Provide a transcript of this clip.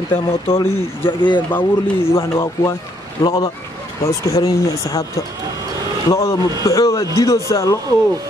Mootoolihii, baabuurlihii iyo waxna waa kuwa. Lo'da waa isku xiran yihiin, asxaabta. Lo'da baxoogaa didoosaa lo'o.